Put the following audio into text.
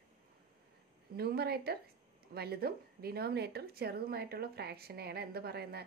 Numerator വലുതും denominator ചെറുതുമായിട്ടുള്ള ഫ്രാക്ഷനെയാണ് എന്ത് പറയുന്നത്?